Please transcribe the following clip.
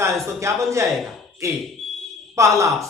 Answer क्या बन जाएगा? ए, पहला।